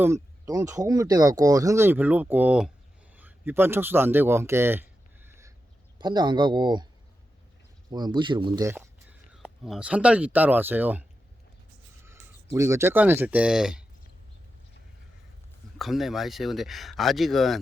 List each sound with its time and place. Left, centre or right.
0.0 s speech: centre
7.9 s speech: centre
12.0 s speech: centre
15.8 s speech: centre